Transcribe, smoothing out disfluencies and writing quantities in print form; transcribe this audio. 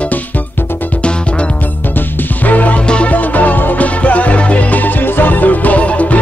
Here I'm all alone and cry pictures on the wall.